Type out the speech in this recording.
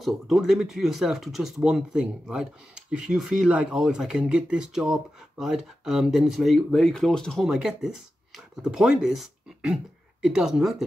Don't limit yourself to just one thing, right? If you feel like, oh, if I can get this job, right, then it's very, very close to home. I get this. But the point is, it doesn't work that